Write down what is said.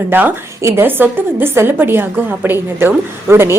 தான் இந்த சொத்து வந்து செல்லுபடியாகும் அப்படின்னதும் உடனே.